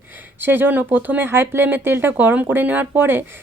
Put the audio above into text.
সেজন্য প্রথমে হাই ফ্লেমে তেলটা গরম করে নেওয়ার পরে।